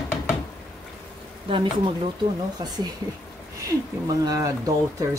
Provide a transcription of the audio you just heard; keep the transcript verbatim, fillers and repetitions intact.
Dami ko magluto, no? Kasi yung mga daughters.